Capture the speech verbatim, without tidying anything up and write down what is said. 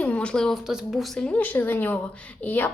Можливо, хтось був сильніший за нього, і я.